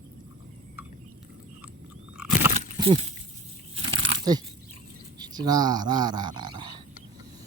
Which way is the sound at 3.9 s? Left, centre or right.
Right.